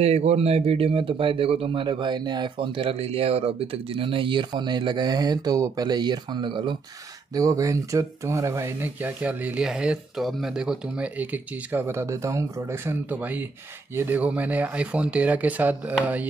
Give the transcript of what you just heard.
एक और नए वीडियो में। तो भाई देखो तुम्हारे भाई ने आईफोन 13 ले लिया है और अभी तक जिन्होंने ईयरफोन नहीं लगाए हैं तो वो पहले ईयरफोन लगा लो। देखो बहनचोद तुम्हारे भाई ने क्या क्या ले लिया है। तो अब मैं देखो तुम्हें एक एक चीज़ का बता देता हूँ प्रोडक्शन। तो भाई ये देखो मैंने आईफोन 13 के साथ।